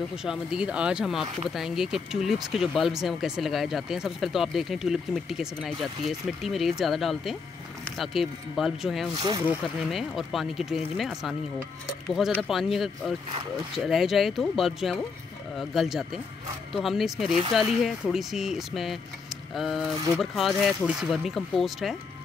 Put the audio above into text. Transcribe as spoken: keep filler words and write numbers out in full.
खुशामदीद। आज हम आपको बताएंगे कि ट्यूलिप्स के जो बल्ब्स हैं वो कैसे लगाए जाते हैं। सबसे पहले तो आप देख रहे हैं ट्यूलिप की मिट्टी कैसे बनाई जाती है। इस मिट्टी में रेत ज़्यादा डालते हैं ताकि बल्ब जो हैं उनको ग्रो करने में और पानी की ड्रेनेज में आसानी हो। बहुत ज़्यादा पानी अगर रह जाए तो बल्ब जो हैं वो गल जाते हैं। तो हमने इसमें रेत डाली है, थोड़ी सी इसमें गोबर खाद है, थोड़ी सी वर्मी कंपोस्ट है।